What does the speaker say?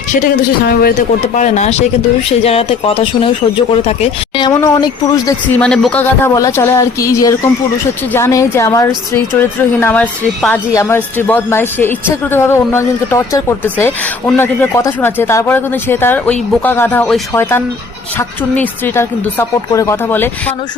সেটা কিন্তু সে স্বামীর বাড়িতে করতে পারে না। সে কিন্তু সেই জায়গাতে কথা শুনেও সহ্য করে থাকে। এমনও অনেক পুরুষ দেখছি, মানে বোকা গাথা বলা চলে আর কি, যে এরকম পুরুষ হচ্ছে জানে যে আমার স্ত্রী চরিত্রহীন, আমার স্ত্রী পাজি, আমার স্ত্রী বদমাইশ, সে ইচ্ছাকৃতভাবে অন্য একজনকে টর্চার করতেছে, অন্য একজনকে কথা শোনাচ্ছে, তারপরে কিন্তু সে তার ওই বোকা গাধা, ওই শয়তান শাকচুন্নি স্ত্রীটার কিন্তু সাপোর্ট করে কথা বলে। মানুষ।